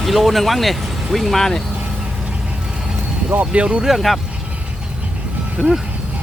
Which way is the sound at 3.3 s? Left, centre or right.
Right.